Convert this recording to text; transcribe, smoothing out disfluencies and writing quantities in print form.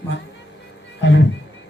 Hello.